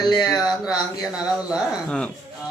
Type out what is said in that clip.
ಅಲ್ಲಿ ಅಂದ್ರೆ ಹಂಗೇನ್ ಆಗೋದಿಲ್ಲ. ಹಾಂ.